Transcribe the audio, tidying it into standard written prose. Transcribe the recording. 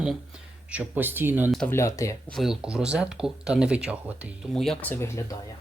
Щоб постійно не вставляти вилку в розетку та не витягувати її. Тому як це виглядає?